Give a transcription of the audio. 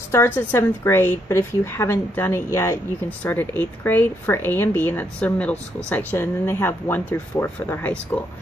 Starts at 7th grade, but if you haven't done it yet, you can start at 8th grade for A and B, and that's their middle school section. And then they have 1 through 4 for their high school.